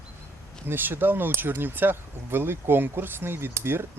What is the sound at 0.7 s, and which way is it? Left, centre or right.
Speech, right.